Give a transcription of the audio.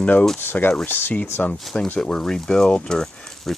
Notes. I got receipts on things that were rebuilt or